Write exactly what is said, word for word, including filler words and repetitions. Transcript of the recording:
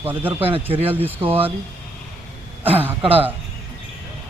వాళ్ళిద్దరిపైన చర్యలు తీసుకోవాలి. అక్కడ.